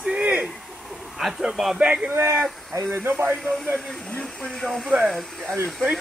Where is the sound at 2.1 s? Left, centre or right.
Right.